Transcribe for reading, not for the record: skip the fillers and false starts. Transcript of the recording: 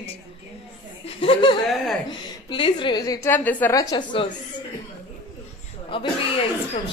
Please return the sriracha sauce. Oh, baby, here is from.